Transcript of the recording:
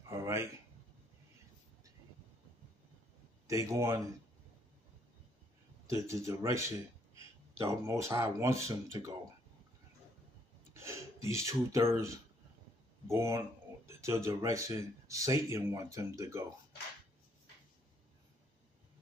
All right? They going the direction the Most High wants them to go. These 2/3 going the direction Satan wants them to go.